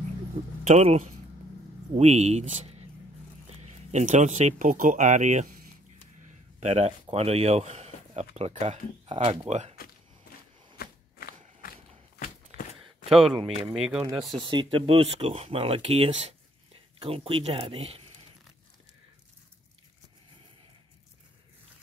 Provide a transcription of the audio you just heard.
Total weeds. Entonces poco área para cuando yo aplica agua. Total, mi amigo, necesita busco malaquías. Con cuidado.